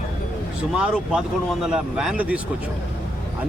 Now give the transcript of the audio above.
సుమారు 1100 వ్యాన్లు తీసుకొచ్చాం.